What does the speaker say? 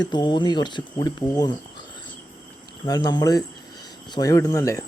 തോന്നി കുറച്ച് കൂടി പോകുമെന്ന്. എന്നാലും നമ്മൾ സ്വയം ഇടുന്നല്ലേ.